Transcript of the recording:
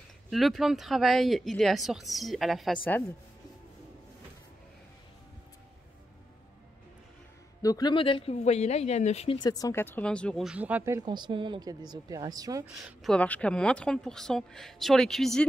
Le plan de travail, il est assorti à la façade. Donc le modèle que vous voyez là, il est à 9780 €. Je vous rappelle qu'en ce moment, donc, il y a des opérations. Vous pouvez avoir jusqu'à moins 30% sur les cuisines.